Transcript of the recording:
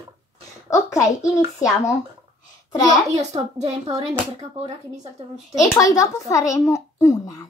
Ok, iniziamo. 3. Io sto già impaurendo perché ho paura che mi saltano tutte le E poi dopo faremo una.